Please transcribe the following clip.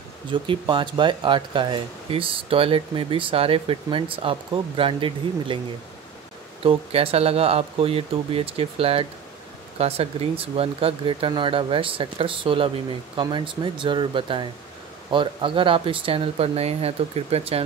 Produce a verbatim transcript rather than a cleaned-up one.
जो कि पाँच बाय आठ का है। इस टॉयलेट में भी सारे फिटमेंट्स आपको ब्रांडेड ही मिलेंगे। तो कैसा लगा आपको ये two B H K flat Casa Greens one का greater Noida waste sector सोलह बी में, कमेंट्स में ज़रूर बताएं। और अगर आप इस चैनल पर नए हैं तो कृपया चैनल।